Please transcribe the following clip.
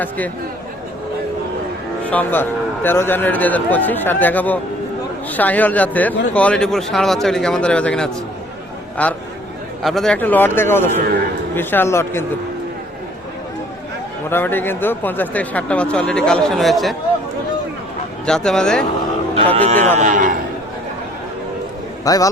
আজকে সোমবার 13 জানুয়ারি 2025। আর দেখাবো শাহিওয়াল জাতের কোয়ালিটি পুরো ষাঁড় বাচ্চাগুলি কেমন দরে বেচা কিনা হচ্ছে। আর আপনাদের একটা লট দেখাবো দর্শক, বিশাল লট কিন্তু, মোটামুটি কিন্তু 50 থেকে 60টা বাচ্চা অলরেডি কালেকশন হয়েছে, যাতে মাঝে সব দিক দিয়ে ভালো। ভাই ভালো।